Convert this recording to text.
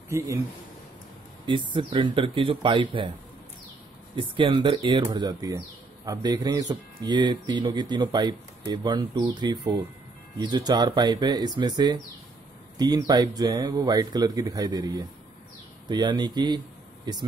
कि इस प्रिंटर की जो पाइप है इसके अंदर एयर भर जाती है। आप देख रहे हैं ये सब, ये तीनों की तीनों पाइप 1 2 3 4, ये जो चार पाइप है इसमें से तीन पाइप जो है वो वाइट कलर की दिखाई दे रही है। तो यानी कि इसमें।